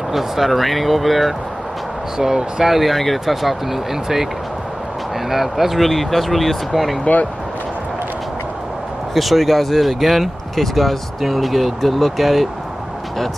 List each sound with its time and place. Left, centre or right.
0.1 s speech: centre
2.1 s speech: centre
2.6 s speech: centre
5.3 s speech: centre
5.8 s speech: centre
9.1 s speech: centre